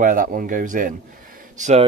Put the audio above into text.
Where that one goes in. So.